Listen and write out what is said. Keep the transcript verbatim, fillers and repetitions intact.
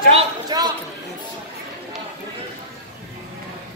Watch out, watch out.